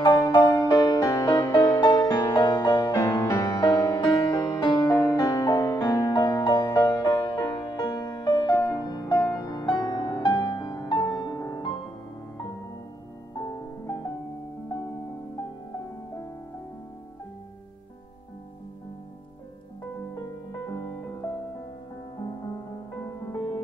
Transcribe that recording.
(no speech)